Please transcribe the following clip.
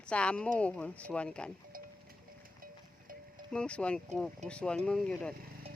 สามหมู่พู้นสวนกัน มึงสวนกู กูสวนมึงอยู่โลด